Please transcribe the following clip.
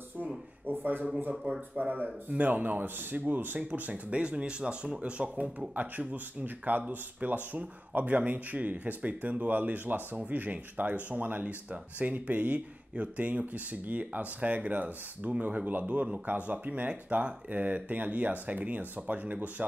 Suno ou faz alguns aportes paralelos? Não, eu sigo 100%. Desde o início da Suno eu só compro ativos indicados pela Suno, obviamente respeitando a legislação vigente, tá? Eu sou um analista CNPI, eu tenho que seguir as regras do meu regulador, no caso a APIMEC, tá? Tem ali as regrinhas, só pode negociar